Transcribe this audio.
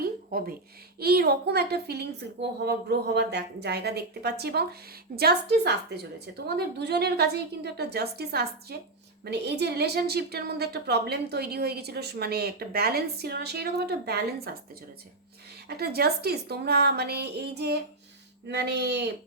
হবে, এই রকম একটা ফিলিংস গ্রো হওয়ার জায়গা দেখতে পাচ্ছি এবং জাস্টিস আসতে চলেছে। তোমাদের দুজনের কাছেই কিন্তু একটা জাস্টিস আসছে। মানে এই যে রিলেশনশিপটার মধ্যে একটা প্রবলেম তৈরি হয়ে গেছিলো, মানে একটা ব্যালেন্স ছিল না, সেই রকম একটা ব্যালেন্স আসতে চলেছে, একটা জাস্টিস। তোমরা মানে এই যে মানে।